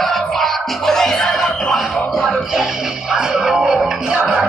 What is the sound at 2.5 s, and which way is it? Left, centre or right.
Music, centre.